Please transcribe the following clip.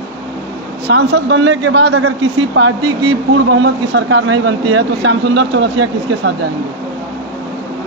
सांसद बनने के बाद अगर किसी पार्टी की पूर्ण बहुमत की सरकार नहीं बनती है तो श्याम सुंदर चौरसिया किसके साथ जाएंगे?